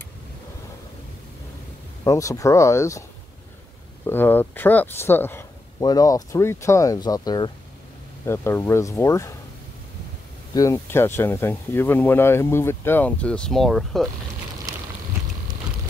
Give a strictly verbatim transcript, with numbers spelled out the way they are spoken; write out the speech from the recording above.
I'm surprised. The uh, traps went off three times out there at the reservoir. Didn't catch anything, even when I move it down to a smaller hook.